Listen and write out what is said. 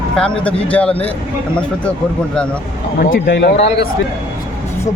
ఫ్యామిలీతో విజిట్ చేయాలని నేను మనస్ఫూర్తిగా కోరుకుంటున్నాను. మంచి డైలాగ్. ఓవరాల్గా.